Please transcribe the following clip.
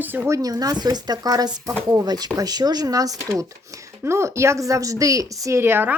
Сьогодні в нас ось така розпаковочка. Що ж у нас тут? Ну, як завжди, серія.